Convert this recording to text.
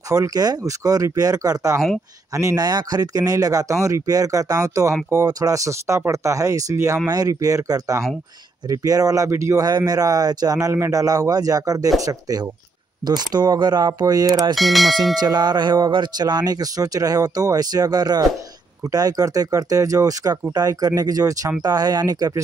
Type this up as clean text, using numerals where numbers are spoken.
खोल के उसको रिपेयर करता हूँ, यानी नया खरीद के नहीं लगाता हूँ, रिपेयर करता हूँ तो हमको थोड़ा सस्ता पड़ता है, इसलिए मैं रिपेयर करता हूँ। रिपेयर वाला वीडियो है मेरा चैनल में डाला हुआ, जाकर देख सकते हो। दोस्तों अगर आप ये rice mill machine चला रहे हो, अगर चलाने की सोच रहे हो तो ऐसे अगर कुटाई करते करते जो उसका कुटाई करने की जो क्षमता है यानी कैपेसिटी।